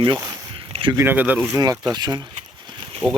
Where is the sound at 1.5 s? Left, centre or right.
Right.